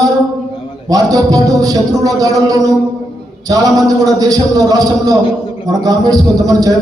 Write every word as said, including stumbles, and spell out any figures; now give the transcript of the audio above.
వారితో పాటు శత్రువుల దాడుల్లోనూ చాలా మంది కూడా దేశంలో, రాష్ట్రంలో మన కామ్రేడ్స్ కొంతమంది.